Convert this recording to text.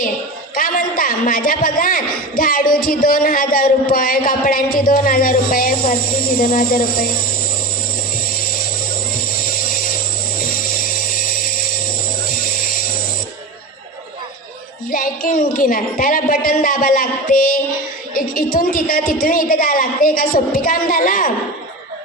का म्हणता? माझ्या पगार झाडूची 2000 रुपये, कपड्यांची 2000 रुपये, फरशीची 2000 रुपये. व्हॅक्युम क्लीनर, त्याला बटन दाबा लागते, इथून तिथं, तिथून इथं जावं लागते. का सोपी काम झालं?